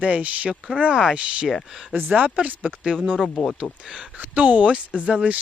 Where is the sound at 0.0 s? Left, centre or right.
Right.